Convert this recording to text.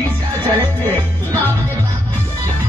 Rickshaw चलेंगे। बाप रे बाप।